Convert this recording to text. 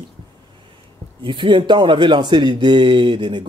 Il fut un temps, on avait lancé l'idée des négociations.